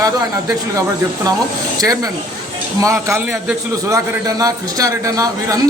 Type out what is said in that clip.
కాదు, ఆయన అధ్యక్షులు కాబట్టి చెప్తున్నాము. చైర్మన్ మా కాలనీ అధ్యక్షులు సుధాకర్ రెడ్డి అన్న, కృష్ణారెడ్డి అన్న, వీరందరూ.